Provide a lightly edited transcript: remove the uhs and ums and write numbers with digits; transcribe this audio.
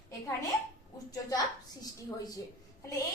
এখানে উচ্চচাপ সৃষ্টি হয়েছে। তাহলে এই